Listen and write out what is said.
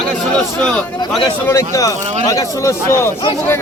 1600, বাঘা 16 টাকা, বাঘা 1600।